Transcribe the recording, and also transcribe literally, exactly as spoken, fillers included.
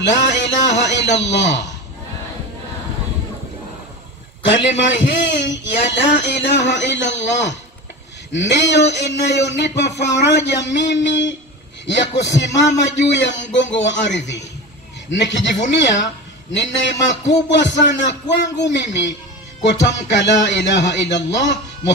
La ilaha illa Allah. Kalima hii ya la ilaha illa Allah ndiyo inayonipa faraja mimi ya kusimama juu ya mgongo wa ardhi, nikijivunia ni neema kubwa sana kwangu mimi kutamka la ilaha illa Allah.